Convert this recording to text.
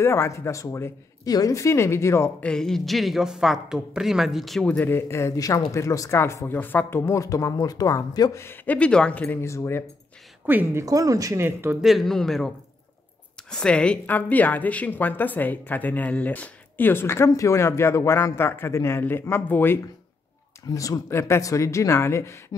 Avanti da sole. Io infine vi dirò i giri che ho fatto prima di chiudere, diciamo per lo scalfo che ho fatto molto ma molto ampio, e vi do anche le misure. Quindi con l'uncinetto del numero 6 avviate 56 catenelle. Io sul campione ho avviato 40 catenelle, ma voi sul pezzo originale.